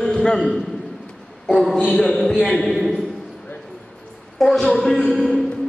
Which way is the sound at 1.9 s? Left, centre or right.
Centre.